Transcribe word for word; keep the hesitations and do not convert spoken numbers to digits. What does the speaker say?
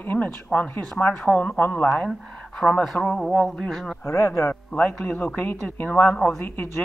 Image on his smartphone online from a through-wall vision radar likely located in one of the.